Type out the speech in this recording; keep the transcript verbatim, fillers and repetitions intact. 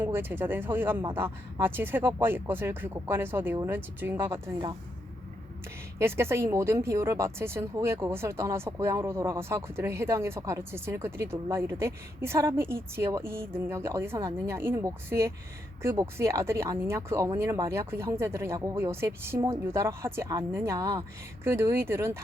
천국의 제자된 서기관마다 마치 새 것과 옛 것을 그 곳간에서 내오는 집주인과 같으니라. 예수께서 이 모든 비유를 마치신 후에 그곳을 떠나서 고향으로 돌아가사 그들의 회당에서 가르치시니 그들이 놀라 이르되 이 사람의 이 지혜와 이 능력이 어디서 났느냐? 이는 목수의 그 목수의 아들이 아니냐? 그 어머니는 마리아, 그 형제들은 야고보, 요셉, 시몬, 유다라 하지 않느냐? 그 누이들은.